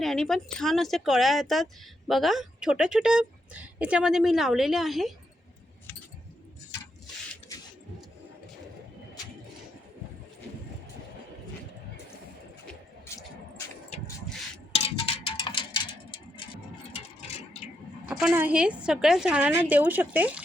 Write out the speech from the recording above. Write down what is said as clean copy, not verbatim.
आणि पण छान असे कळ्या येतात. बघा, छोट्या छोट्या याच्यामध्ये मी लावलेले आहे. आपण हे सगळ्या झाडांना देऊ शकते.